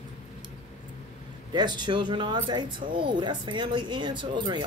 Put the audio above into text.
That's children all day too. That's family and children.